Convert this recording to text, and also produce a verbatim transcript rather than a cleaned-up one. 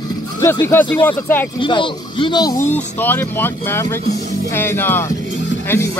Just because he wants a tag team You know, title. you know who started Mark Maverick and uh, any